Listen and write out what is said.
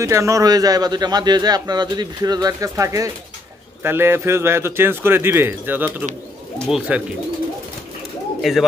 দুইটা নর হয়ে যায় বা দুইটা মাদি হয়ে যায়, আপনারা যদি ফিরোজ ভাইয়ের কাছে থাকে তাহলে ফিরোজ ভাই তো চেঞ্জ করে দিবে, যতটুকু বলছে আর কি। এই যে।